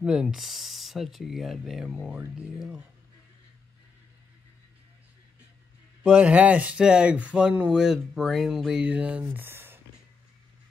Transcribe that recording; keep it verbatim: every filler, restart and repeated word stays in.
Been such a goddamn ordeal. But hashtag fun with brain lesions.